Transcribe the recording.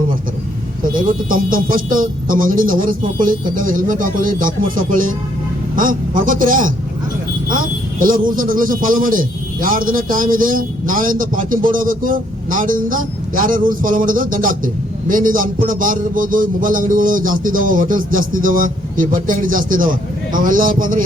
ಮಾಡ್ತಾರೆ. ಸೊ ದಯವಿಟ್ಟು ತಮ್ಮ ತಮ್ಮ ಫಸ್ಟ್ ತಮ್ಮ ಅಂಗಡಿಯಿಂದ ಅವೇರ್ನೆಸ್ ಮಾಡ್ಕೊಳ್ಳಿ, ಕಡ್ಡಾಯ ಹೆಲ್ಮೆಟ್ ಹಾಕೊಳ್ಳಿ, ಡಾಕ್ಯುಮೆಂಟ್ಸ್ ಹಾಕೊಳ್ಳಿ. ಹಾಂ, ಮಾಡ್ಕೋತೀರಾ? ಹಾಂ, ಎಲ್ಲ rules and regulation follow ಮಾಡಿ. 2 ದಿನ ಟೈಮ್ ಇದೆ. ನಾಳೆಯಿಂದ ಪಾರ್ಕಿಂಗ್ ಬೋರ್ಡ್ ಹೋಗ್ಬೇಕು. ನಾಳೆಯಿಂದ ಯಾರ ರೂಲ್ಸ್ ಫಾಲೋ ಮಾಡಿದ್ರೆ ದಂಡ ಹಾಕ್ತೀವಿ. ಮೇನ್ ಇದು ಅನ್ನಪೂರ್ಣ ಬಾರ್ ಇರ್ಬೋದು, ಮೊಬೈಲ್ ಅಂಗಡಿಗಳು ಜಾಸ್ತಿ ಇದಾವೆ, ಹೋಟೆಲ್ಸ್ ಜಾಸ್ತಿ ಇದಾವೆ, ಈ ಬಟ್ಟೆ ಅಂಗಡಿ ಜಾಸ್ತಿ ಇದಾವೆ. ನಾವೆಲ್ಲಪ್ಪ ಅಂದ್ರೆ.